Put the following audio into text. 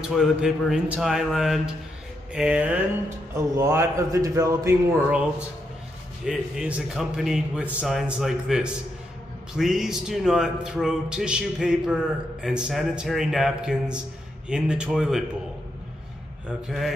Toilet paper in Thailand and a lot of the developing world, it is accompanied with signs like this. Please do not throw tissue paper and sanitary napkins in the toilet bowl. Okay.